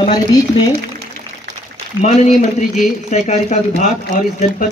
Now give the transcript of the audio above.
हमारे बीच में माननीय मंत्री जी सहकारिता विभाग और इस जनपद।